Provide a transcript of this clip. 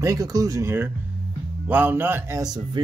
In conclusion here, while not as severe